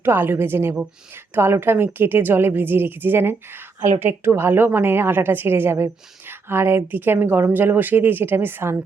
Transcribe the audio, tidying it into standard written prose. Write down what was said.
একটু আলু ভেজে নেব। তো আলুটা আমি কেটে জলে ভিজিয়ে রেখেছি জানেন, আলুটা একটু ভালো মানে আটাটা ছেড়ে যাবে। আর একদিকে আমি গরম জল বসিয়ে দিয়েছি, এটা আমি স্নান।